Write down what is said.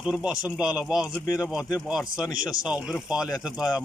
Durbasını da alıb, ağzı belə batıb, artsan işə saldırıb fəaliyyəti dayanmış.